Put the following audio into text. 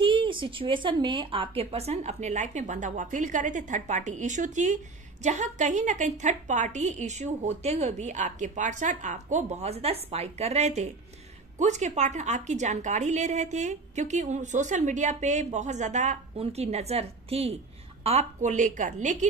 Situation में आपके person अपने लाइफ में बंधा हुआ फील कर रहे थे। Third party issue थी, जहां कहीं ना कहीं third party issue होते हुए भी आपके पार्टनर आपको बहुत ज्यादा स्पाइक कर रहे थे। कुछ के पार्टनर आपकी जानकारी ले रहे थे क्योंकि सोशल मीडिया पे बहुत ज्यादा उनकी नजर थी आपको लेकर, लेकिन।